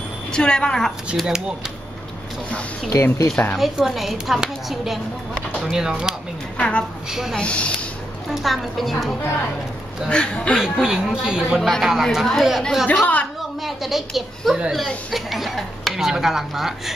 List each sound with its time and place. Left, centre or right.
0.3 s a woman's voice: centre
1.1 s speech: centre
2.9 s speech: left
3.5 s speech: centre
7.3 s a woman's voice: centre
8.3 s speech: centre
10.0 s a woman's voice: centre
10.6 s speech: centre
12.8 s a woman's voice: centre
13.6 s speech: centre